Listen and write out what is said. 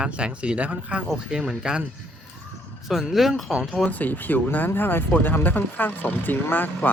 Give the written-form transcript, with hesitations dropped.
แสงสีได้ค่อนข้างโอเคเหมือนกัน ส่วนเรื่องของโทนสีผิวนั้นทาง iPhone จะทำได้ค่อนข้างสมจริงมากกว่า